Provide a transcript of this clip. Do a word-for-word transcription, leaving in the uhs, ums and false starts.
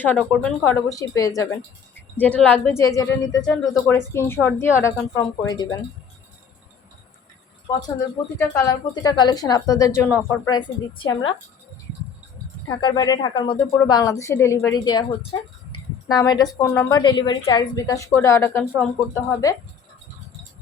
Order করবেন, ঘরে বসেই পেয়ে যাবেন। যেটা লাগবে, যে যেটা নিতে চান, দ্রুত করে স্ক্রিনশট দিয়ে অর্ডার কনফার্ম করে দিবেন। পছন্দের প্রতিটা কালার, প্রতিটা কালেকশন আপনাদের জন্য অফার প্রাইসে দিচ্ছি আমরা। ঢাকার বাইরে, ঢাকার মধ্যে পুরো বাংলাদেশে ডেলিভারি দেওয়া হচ্ছে। নাম, address, phone number, delivery charge বিকাশ করে অর্ডার কনফার্ম করতে হবে।